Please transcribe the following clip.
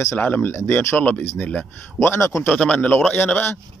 كاس العالم للأندية ان شاء الله بإذن الله. وأنا كنت أتمنى لو رأيي أنا بقى